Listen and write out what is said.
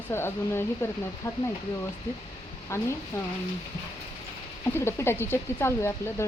असं अजून हे करत नाहीत, खात नाहीत व्यवस्थित. आणि तिकडं पिठाची चक्की चालू आहे आपलं.